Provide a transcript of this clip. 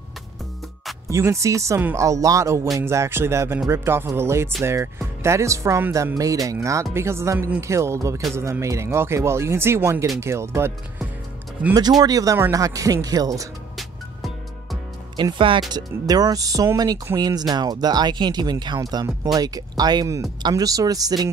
You can see a lot of wings actually that have been ripped off of alates there. That is from them mating, not because of them being killed, but because of them mating. Okay, well, you can see one getting killed, but the majority of them are not getting killed. In fact, there are so many queens now that I can't even count them. Like, I'm just sort of sitting